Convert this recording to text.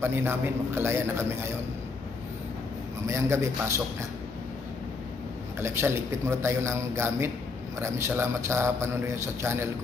Company namin, makalaya na kami ngayon. Mamayang gabi, pasok na. Mga lifestyle, ligpit muna tayo ng gamit. Maraming salamat sa panonood sa channel ko.